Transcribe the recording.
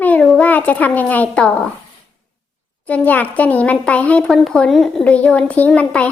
ไม่รู้ว่าจะทำยังไงต่อ จนอยากจะหนีมันไปให้พ้นๆหรือโยนทิ้งมันไป